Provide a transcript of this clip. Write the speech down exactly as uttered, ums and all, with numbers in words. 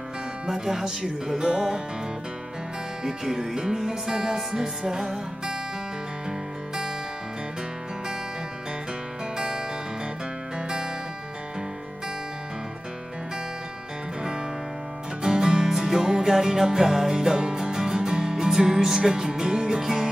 また走るだろう。生きる意味を探すのさ。強がりなプライド、いつしか君が。